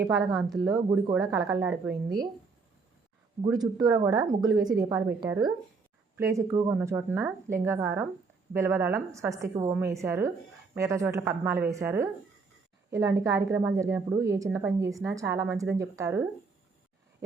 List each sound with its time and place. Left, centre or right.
0.3 s speech: centre
3.4 s speech: centre